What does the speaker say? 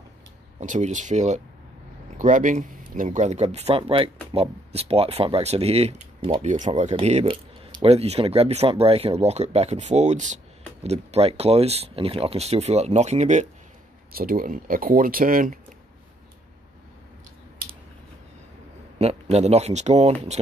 until we just feel it grabbing, and then we'll grab the front brake. This bike front brake's over here. It might be your front brake over here, but whatever, you're just going to grab your front brake and rock it back and forwards with the brake closed, and I can still feel it knocking a bit. So I do it in a quarter turn. No, now the knocking's gone. I'm just